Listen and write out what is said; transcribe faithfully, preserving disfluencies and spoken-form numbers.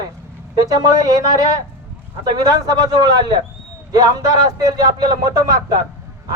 त्याच्यामुळे येणाऱ्या आता विधानसभा जवळ आल्या, जे आमदार असतील, जे आपल्याला मतं मागतात.